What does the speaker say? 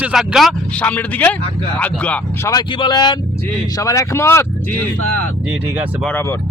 জাগা, সামনের দিকে আজ্ঞা। সবাই কি বলেন? সবাই একমত? জি, ঠিক আছে, বরাবর।